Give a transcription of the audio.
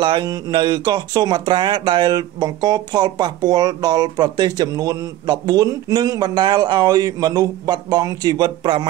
ឡើងនៅកោះសូម៉ាត្រា ដែលបង្កផលប៉ះពាល់ដល់ប្រទេសចំនួន14 និងបណ្ដាលឲ្យមនុស្សបាត់បង់ជីវិតប្រ